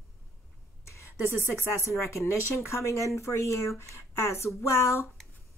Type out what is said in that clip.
This is success and recognition coming in for you as well.